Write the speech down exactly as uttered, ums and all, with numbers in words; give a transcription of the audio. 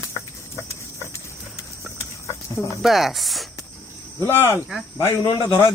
ব্যাস। দুলাল ভাই, উনুনটা ধরা।